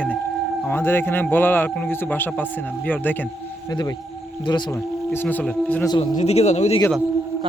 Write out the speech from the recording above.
আমাদের এখানে বলার আর কোনো কিছু ভাষা পাচ্ছি না। বিয়ার দেখেন মেহেদী ভাই, দূরে চলেন, পিছনে চলেন, পিছনে চলেন, যেদিকে যান ওইদিকে যান।